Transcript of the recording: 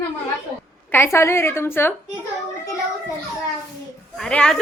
काय चालू आहे रे तुमचं? तिला उचलतो आम्ही. अरे.